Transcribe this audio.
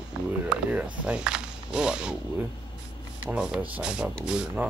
Wood right here, I think. Look like oak wood. I don't know if that's the same type of wood or not.